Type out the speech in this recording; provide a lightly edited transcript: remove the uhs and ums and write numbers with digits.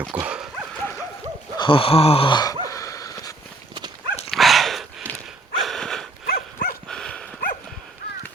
없고. 허허.